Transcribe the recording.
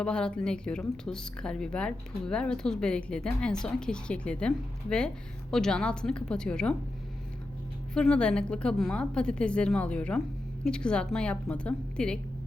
Baharatlarını ekliyorum. Tuz, karabiber, pul biber ve toz biber ekledim. En son kekik ekledim ve ocağın altını kapatıyorum. Fırına dayanıklı kabıma patateslerimi alıyorum. Hiç kızartma yapmadım. Direkt.